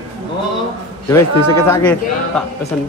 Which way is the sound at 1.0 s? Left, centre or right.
Centre.